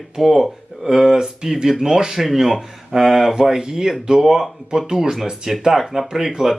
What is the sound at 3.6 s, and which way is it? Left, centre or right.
Speech, right.